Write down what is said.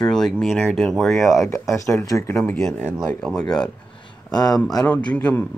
Like me and her didn't work out, I started drinking them again, and like, oh my god. I don't drink them.